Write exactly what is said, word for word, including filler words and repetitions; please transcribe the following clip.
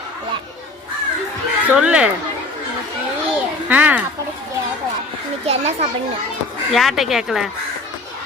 சொல்லு. இன்னைக்கு ஆ. சாப்பாடு கேட்கல. இன்னைக்கு என்ன சாப்பிடணும்? யார்கிட்ட கேட்கல?